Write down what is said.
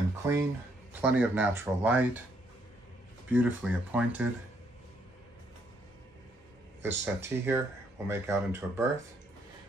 And clean, plenty of natural light, beautifully appointed. This settee here will make out into a berth.